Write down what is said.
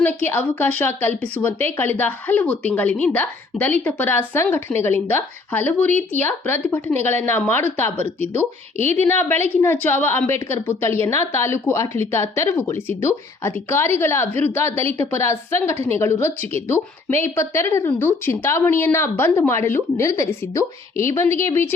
ಅವಕಾಶ ಕಲ್ಪಿಸುವಂತೆ ಕಳೆದ ಹಲವು ತಿಂಗಳಿನಿಂದ ದಲಿತ ಪರ ಸಂಘಟನೆಗಳಿಂದ ಹಲವು ರೀತಿಯ ಪ್ರತಿಭಟನೆಗಳನ್ನ ಮಾಡುತ್ತಾ ಬರುತ್ತಿದ್ದು, ಈ ದಿನ ಬೆಳಗಿನ ಜಾವ ಅಂಬೇಡ್ಕರ್ ಪುತ್ಥಳಿಯನ್ನ ತಾಲೂಕು ಆಡಳಿತ ತೆರವುಗೊಳಿಸಿದ್ದು, ಅಧಿಕಾರಿಗಳ ವಿರುದ್ಧ ದಲಿತ ಪರ ಸಂಘಟನೆಗಳು ರೊಚ್ಚಿಗೆದ್ದು ಮೇ 22ರಂದು ಚಿಂತಾಮಣಿಯನ್ನ ಬಂದ್ ಮಾಡಲು ನಿರ್ಧರಿಸಿದ್ದು, ಈ ಬಂದ್ಗೆ.